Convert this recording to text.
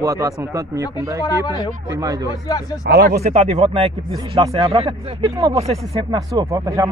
Boa atuação tanto minha como da equipe, né? Fiz mais dois. Alan, você está de volta na equipe da Serra Branca. E como você se sente na sua volta já?